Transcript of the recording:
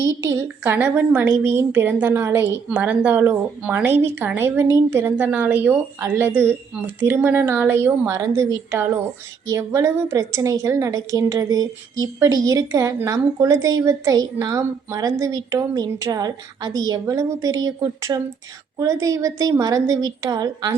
வீட்டில் கணவன் மனைவியின் பிறந்த நாளை மறந்தாலோ, மனைவி கணவனின் பிறந்த நாளையோ அல்லது திருமண நாளையோ மறந்து விட்டாலோ எவ்வளவு பிரச்சனைகள் நடக்கின்றது. இப்படி இருக்க நம் குலதெய்வத்தை நாம் மறந்துவிட்டோம் என்றால் அது எவ்வளவு பெரிய குற்றம். குலதெய்வத்தை மறந்துவிட்டால்.